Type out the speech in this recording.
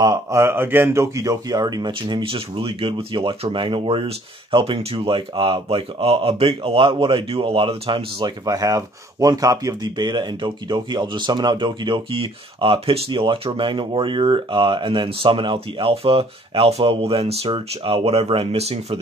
Again, Dokyoki, I already mentioned him. He's just really good with the Electromagnet Warriors, helping to like a lot. What I do a lot of the times is like if I have one copy of the Beta and Dokyoki, I'll just summon out Dokyoki, pitch the Electromagnet Warrior, and then summon out the Alpha. Alpha will then search whatever I'm missing for the